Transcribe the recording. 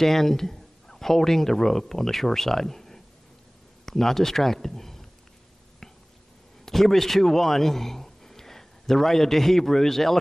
Stand holding the rope on the shore side, not distracted. Hebrews 2:1, the writer to Hebrews